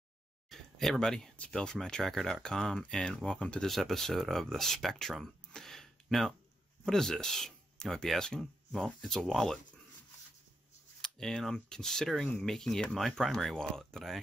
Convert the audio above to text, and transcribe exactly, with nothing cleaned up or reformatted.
Hey everybody, it's Bill from my tracker dot com, and welcome to this episode of The Spectrum. Now, what is this? You might be asking. Well, it's a wallet. And I'm considering making it my primary wallet that I